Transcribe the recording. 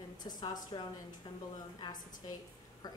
And testosterone and trenbolone acetate are